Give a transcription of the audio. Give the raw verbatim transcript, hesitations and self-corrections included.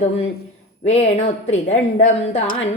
വേണുത്രിദണ്ഡം താൻ.